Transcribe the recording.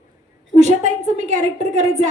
उषाताईंचं मी character करायचे.